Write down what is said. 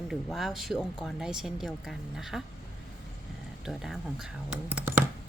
หรือว่าชื่อองค์กรได้เช่นเดียวกันนะคะ ตัวด้ามของเขา